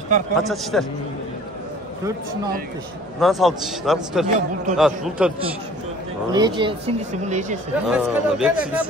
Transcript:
Канча тиштер? Төрт тишин, алты тиш. Мынасы алты тиш, наркысы төрт. Жок, бул төрт. Бул төрт тиш. Бул эже сиңдиси, бул эжеси. Мына берки сиңдиси.